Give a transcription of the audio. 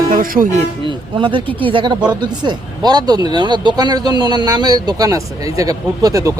তারপর শহীদ, ওনাদেরকে কি এই জায়গাটা বরাদ্দ দিছে? বরাদ্দ দিলেন ওনার দোকানের জন্য, ওনার নামে দোকান আছে এই জায়গায়, ফুটপাতে দোকান।